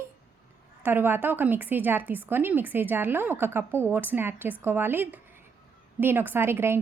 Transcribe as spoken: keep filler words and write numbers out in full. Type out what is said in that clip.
తరువాత ఒక mixie jar తీసుకొని మిక్సీ జార్లో ఒక కప్పు ఓట్స్ని యాడ్ చేసుకోవాలి. దీని ఒకసారి గ్రైండ్.